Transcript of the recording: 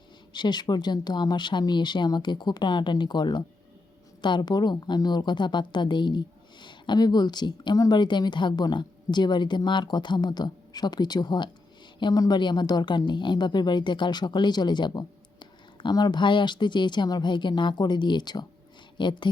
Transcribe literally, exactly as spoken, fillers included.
শেষ পর্যন্ত আমার স্বামী এসে আমাকে খুব টানাটানি করলো, তারপরও আমি ওর কথা পাত্তা দেইনি। আমি বলছি, এমন বাড়িতে আমি থাকবো না যে বাড়িতে মার কথা মতো সব কিছু হয়, এমন বাড়ি আমার দরকার নেই। আমি বাপের বাড়িতে কাল সকালেই চলে যাব। আমার ভাই আসতে চেয়েছে, আমার ভাইকে না করে দিয়েছ। এর থেকে।